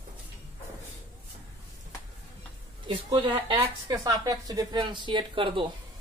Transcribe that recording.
इसको जो है x के सापेक्ष डिफरेंशिएट कर दो।